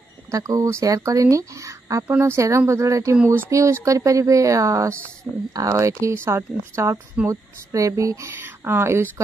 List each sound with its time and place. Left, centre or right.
0.3 s speech: right
2.0 s speech: right